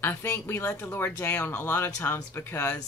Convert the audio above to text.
I think we let the Lord down a lot of times because